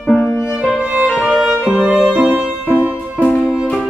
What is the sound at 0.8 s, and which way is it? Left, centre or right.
Music, right.